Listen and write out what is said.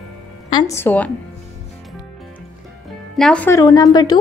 and so on. Now for row number 2,